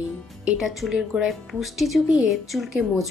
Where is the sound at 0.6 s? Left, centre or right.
Centre.